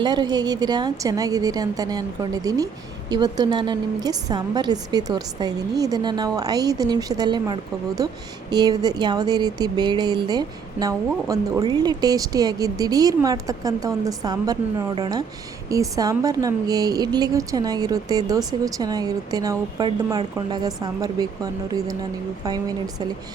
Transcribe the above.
ಎಲ್ಲರೂ ಹೇಗಿದ್ದೀರಾ? ಚೆನ್ನಾಗಿದ್ದೀರಾ ಅಂತಲೇ ಅಂದ್ಕೊಂಡಿದ್ದೀನಿ. ಇವತ್ತು ನಾನು ನಿಮಗೆ ಸಾಂಬಾರು ರೆಸಿಪಿ ತೋರಿಸ್ತಾ ಇದ್ದೀನಿ. ಇದನ್ನು ನಾವು 5 ನಿಮಿಷದಲ್ಲೇ ಮಾಡ್ಕೋಬೋದು. ಯಾವುದೇ ರೀತಿ ಬೇಳೆ ಇಲ್ಲದೆ ನಾವು ಒಂದು ಒಳ್ಳೆ ಟೇಸ್ಟಿಯಾಗಿ ದಿಢೀರ್ ಮಾಡ್ತಕ್ಕಂಥ ಒಂದು ಸಾಂಬಾರನ್ನ ನೋಡೋಣ. ಈ ಸಾಂಬಾರು ನಮಗೆ ಇಡ್ಲಿಗೂ ಚೆನ್ನಾಗಿರುತ್ತೆ, ದೋಸೆಗೂ ಚೆನ್ನಾಗಿರುತ್ತೆ. ನಾವು ಪಡ್ಡು ಮಾಡಿಕೊಂಡಾಗ ಸಾಂಬಾರು ಬೇಕು ಅನ್ನೋರು ಇದನ್ನು ನೀವು 5 ಮಿನಿಟ್ಸಲ್ಲಿ.